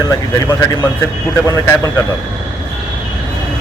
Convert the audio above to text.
की गरिबांसाठी मनसे कुठे पण काय पण करणार.